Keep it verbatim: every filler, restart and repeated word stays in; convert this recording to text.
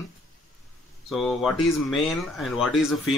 So what is male and what is female?